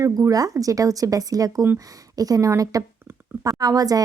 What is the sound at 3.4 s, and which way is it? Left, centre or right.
Speech, right.